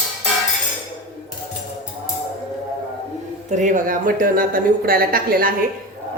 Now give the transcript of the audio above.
तर हे बघा, मटण आता मी उकडायला टाकलेलं आहे.